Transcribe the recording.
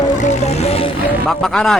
Bakbakanay.